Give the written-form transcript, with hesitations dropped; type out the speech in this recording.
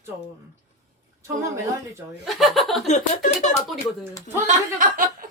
좀 저만 매달리죠. 이렇게. 그게 또 맞돌이거든. 저는 근데.